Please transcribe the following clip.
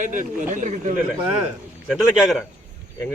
இல்லை, சென்ட்ரலில் கேட்குறேன். எங்க.